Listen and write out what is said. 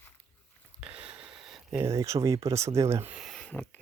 Якщо ви її пересадили, от,